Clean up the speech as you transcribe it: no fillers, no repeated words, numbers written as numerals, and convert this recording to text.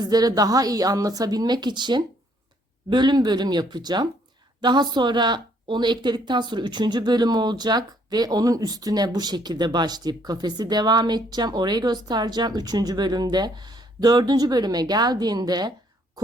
Sizlere daha iyi anlatabilmek için bölüm bölüm yapacağım. Daha sonra onu ekledikten sonra üçüncü bölüm olacak ve onun üstüne bu şekilde başlayıp kafesi devam edeceğim. Orayı göstereceğim üçüncü bölümde. Dördüncü bölüme geldiğinde.